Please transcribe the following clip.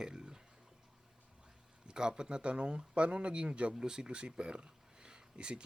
Ikapat na tanong, paano naging diablo si Lucifer? Ezekiel.